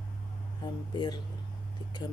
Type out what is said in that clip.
Hampir 3.